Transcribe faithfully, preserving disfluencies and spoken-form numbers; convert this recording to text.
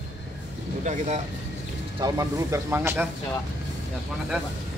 Udah kita salaman dulu biar semangat ya. Ya, Pak. Ya semangat ya.